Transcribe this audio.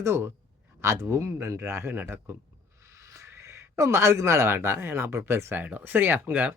அதுவும் நன்றாக நடக்கும். ரொம்ப அதுக்கு மேலே வேண்டாம், ஏன்னா அப்புறம் பெருசாகிடும். சரியா? உங்கள்.